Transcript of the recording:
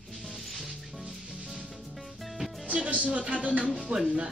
这个时候它都能滚了。